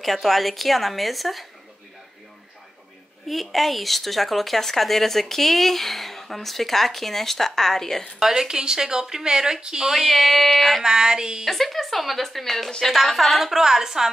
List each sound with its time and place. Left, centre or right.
0.0 s speech: centre
3.3 s speech: centre
8.2 s speech: centre
9.8 s speech: centre
10.8 s speech: right
11.4 s speech: centre
13.4 s a woman's voice: centre